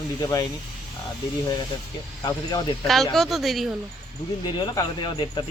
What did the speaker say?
দিতে পারিনি, দেরি হয়ে গেছে আজকে। কালকে থেকে আবার 1:30। কালকেও তো দেরি হলো। দুদিন দেরি হলো, কালকে থেকে আবার 1:30।